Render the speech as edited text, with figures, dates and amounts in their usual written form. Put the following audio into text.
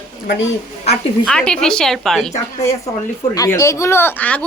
মানে artificial. Artificial pearl। এই চারটাই আছে only for R real. এগুলো আগুন।